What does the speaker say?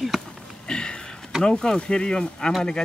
नौका फेरि यो आमाले।